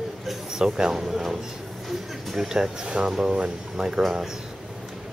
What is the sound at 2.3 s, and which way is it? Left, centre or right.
Speech, centre.